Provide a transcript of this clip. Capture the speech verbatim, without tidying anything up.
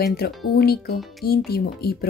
Encuentro único, íntimo y